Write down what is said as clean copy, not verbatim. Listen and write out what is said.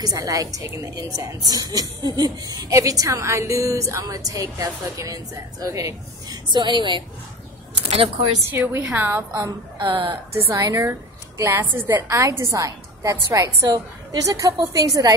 Because I like taking the incense. Every time I lose, I'm going to take that fucking incense. Okay. So anyway, and of course here we have designer glasses that I designed. That's right. So there's a couple things that I